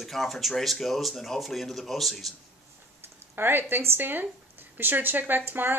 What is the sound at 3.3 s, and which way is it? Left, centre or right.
Speech, right.